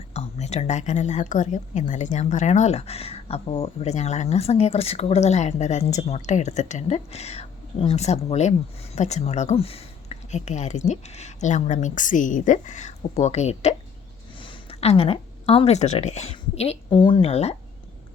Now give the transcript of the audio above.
Omelette ഉണ്ടാക്കാൻ എല്ലാവർക്കും അറിയാം, എന്നാലും ഞാൻ പറയണമല്ലോ. അപ്പോൾ ഇവിടെ ഞങ്ങൾ അംഗസംഖ്യ കുറച്ച് കൂടുതലായതുകൊണ്ട് ഒരു 5 മുട്ട എടുത്തിട്ടുണ്ട്. സബോളയും പച്ചമുളകും ഒക്കെ അരിഞ്ഞ് എല്ലാം കൂടെ മിക്സ് ചെയ്ത് ഉപ്പുമൊക്കെ ഇട്ട് അങ്ങനെ ഓംലെറ്റ് റെഡിയായി. ഇനി ഊണിനുള്ള